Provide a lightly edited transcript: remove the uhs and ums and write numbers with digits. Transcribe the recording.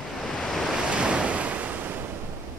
(no speech)